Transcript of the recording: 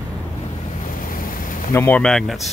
No more magnets.